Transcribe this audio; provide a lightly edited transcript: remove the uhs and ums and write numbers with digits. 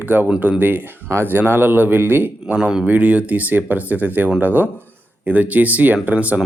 గా ఉంటుంది. ఆ జనాలలో వెళ్ళి మనం వీడియో తీసే పరిస్థితి అయితే ఉండదు. ఇది వచ్చేసి ఎంట్రన్స్.